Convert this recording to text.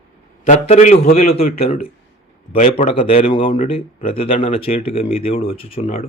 తత్తరిల్లు హృదయాలతో ఇట్లనుడి, భయపడక ధైర్యంగా ఉండుడి, ప్రతిదండన చేయుటగా మీ దేవుడు వచ్చుచున్నాడు.